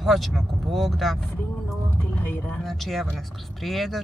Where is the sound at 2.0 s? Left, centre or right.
Left.